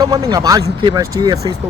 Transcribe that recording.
လုံးပဲမင်္ဂလာပါ။ UK Match Day ရဲ့ Facebook